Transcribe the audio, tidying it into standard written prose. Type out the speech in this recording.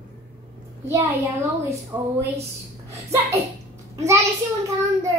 Yeah, yellow is always. That is one calendar.